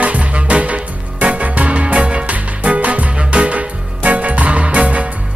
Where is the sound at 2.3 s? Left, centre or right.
Right.